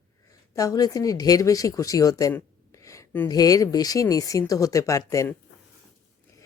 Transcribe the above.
তাহলে তিনি ঢের বেশি খুশি হতেন, ঢের বেশি নিশ্চিন্ত হতে পারতেন।